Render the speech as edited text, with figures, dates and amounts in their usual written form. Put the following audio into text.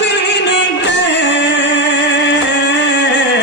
यकीन।